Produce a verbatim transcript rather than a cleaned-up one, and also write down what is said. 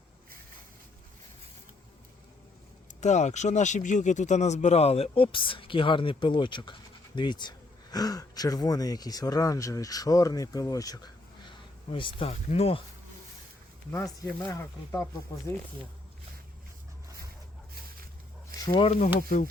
Так, що наші бджілки тут назбирали? Опс, який гарний пилочок. Дивіться. Червоний якийсь, оранжевий, чорний пилочок. Ось так. Но у нас є мега крута пропозиція. Чорного пилку.